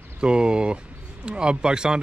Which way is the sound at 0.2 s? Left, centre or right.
Right.